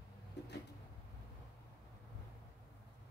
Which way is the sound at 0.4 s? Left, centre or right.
Left.